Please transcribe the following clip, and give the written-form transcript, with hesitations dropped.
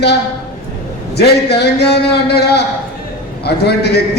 జై తెలంగాణ అన్నాడా? అటువంటి వ్యక్తి.